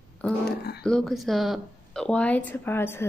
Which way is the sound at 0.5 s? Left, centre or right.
Left.